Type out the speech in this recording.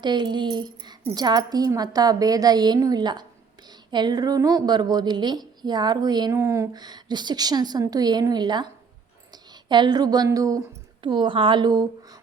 ಇಲ್ಲಿ ಜಾತಿ ಮತ ಭೇದ ಏನೂ ಇಲ್ಲ, ಎಲ್ರೂ ಬರ್ಬೋದು ಇಲ್ಲಿ. ಯಾರಿಗೂ ಏನೂ ರಿಸ್ಟ್ರಿಕ್ಷನ್ಸ್ ಅಂತೂ ಏನೂ ಇಲ್ಲ. ಎಲ್ಲರೂ ಬಂದು ಹಾಲು.